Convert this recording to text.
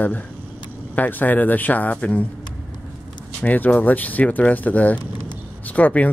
Back side of the shop, and may as well let you see what the rest of the Skorpions